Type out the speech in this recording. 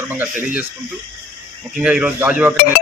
సందర్భంగా తెలియజేసుకుంటూ, ముఖ్యంగా ఈరోజు గాజువాక.